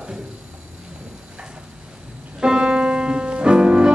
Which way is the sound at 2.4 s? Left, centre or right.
Right.